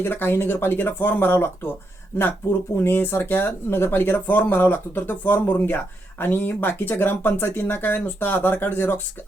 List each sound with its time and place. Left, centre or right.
0.0 s speech: left
2.8 s speech: left